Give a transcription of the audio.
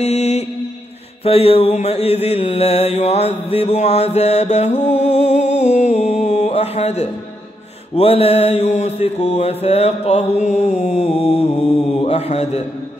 فيومئذ لا يعذب عذابه أحد ولا يوثق وثاقه أحد.